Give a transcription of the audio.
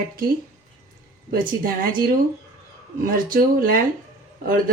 વાટકી, પછી ધાણા જીરું, મરચું લાલ, હળદર.